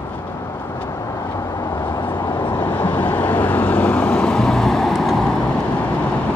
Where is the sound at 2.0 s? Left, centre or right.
Left.